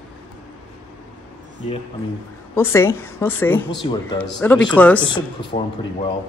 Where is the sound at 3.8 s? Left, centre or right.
Centre.